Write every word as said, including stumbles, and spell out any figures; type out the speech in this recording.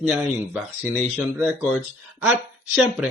niya, yung vaccination records, at syempre,